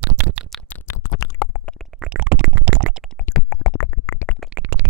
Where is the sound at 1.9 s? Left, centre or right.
Right.